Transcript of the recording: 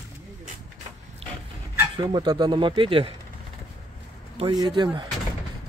Все, мы тогда на мопеде поедем.